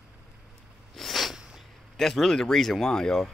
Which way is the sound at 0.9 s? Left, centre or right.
Centre.